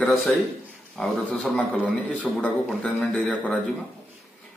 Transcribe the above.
ସାହି ଆଉ ରଥ ଶର୍ମା କଲୋନୀ, ଏ ସବୁଗୁଡ଼ାକୁ କଣ୍ଟେନମେଣ୍ଟ ଏରିଆ କରାଯିବ।